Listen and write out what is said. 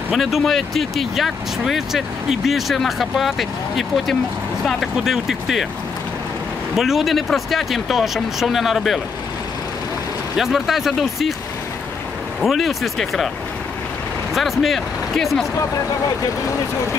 Вони думають тільки, як швидше і більше нахапати, і потім знати, куди втекти. Бо люди не простять їм того, що вони наробили. Я звертаюся до всіх голів сільських рад. Зараз ми Кіцманську. Добре, давайте, бо вони.